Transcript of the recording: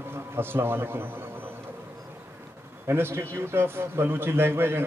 السلام علیکم۔ Institute of Balochi Language and